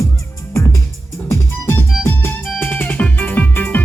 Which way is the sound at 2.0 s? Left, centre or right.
Left.